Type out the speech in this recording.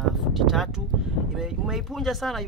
Futi 3. Umeipunja sana.